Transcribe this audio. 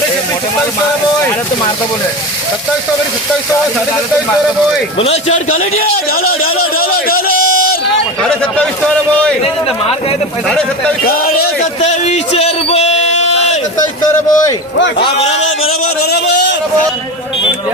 2700 रुपये. 2700, 2700, 2750 रुपये. बोलो शेठ, क्वालिटी है. डालो, डालो, डालो, डालो. 2750 रुपये, 2750. 2750 रुपये. 2700 रुपये. हा, बराबर, बराबर, बराबर.